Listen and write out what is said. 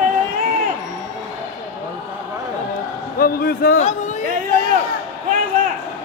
Vamos, Luísa! Vamos, Luísa! E aí, aí,